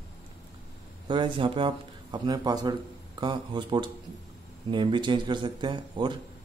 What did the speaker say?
तो गाइस यहाँ पे आप अपने पासवर्ड का हॉटस्पॉट नेम भी चेंज कर सकते हैं और।